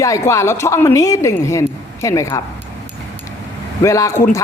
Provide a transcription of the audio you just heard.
ญ่กว่าแล้วช่องมันนิดหนึ่งเห็นไหมครับ เวลาคุณท